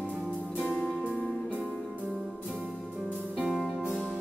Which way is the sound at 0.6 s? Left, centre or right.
Left.